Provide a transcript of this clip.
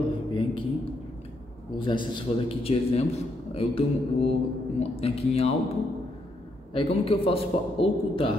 Vem aqui, vou usar essas fotos aqui de exemplo. Eu vou aqui em álbum. Aí como que eu faço para ocultar?